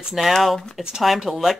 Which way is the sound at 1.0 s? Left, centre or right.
Centre.